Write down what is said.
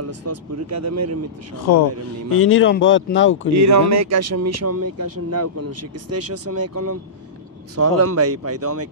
استاس پرو کرده می‌رم. خب اینی رو باید نو کنی. ایران می‌کشم، می‌شم می‌کشم نو کنم، شکسته شو می‌کنم، سالم به پیدا.